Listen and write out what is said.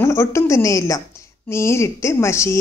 ഒട്ടും തന്നെയില്ല. നേരിട്ട് മഷിയെ.